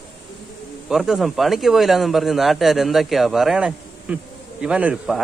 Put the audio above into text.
കുറച്ചു ദിവസം പണിക്ക് പോയില്ലാന്നും പറഞ്ഞ് നാട്ടുകാർ എന്തൊക്കെയാ പറയണേ. ഇവനൊരു.